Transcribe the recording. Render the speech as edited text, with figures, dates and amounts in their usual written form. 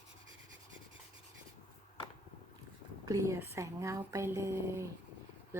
เกลี่ยแสงเงาไปเลย